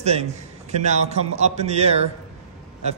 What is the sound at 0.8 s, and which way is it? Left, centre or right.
A man's voice, centre.